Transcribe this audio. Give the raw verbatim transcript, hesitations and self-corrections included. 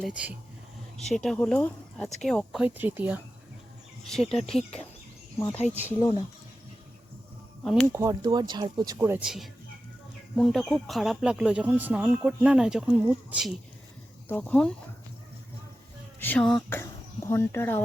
ফেলেছি, সেটা হলো আজকে অক্ষয় তৃতীয়া, সেটা ঠিক মাথায় ছিল না। আমি ঘর দুয়ার ঝাড়পোছ করেছি, মনটা খুব খারাপ লাগলো যখন স্নান কর না না যখন মুছছি তখন শাঁখ ঘন্টার আওয়াজ।